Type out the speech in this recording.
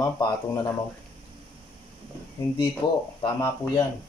Patong na naman. Hindi po. Tama po yan.